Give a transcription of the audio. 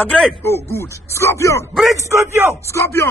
Great. Oh, good. Scorpion. Bring scorpion. Scorpion.